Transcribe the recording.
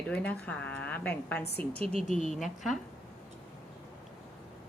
ด้วยนะคะ แบ่งปันสิ่งที่ดีๆนะคะ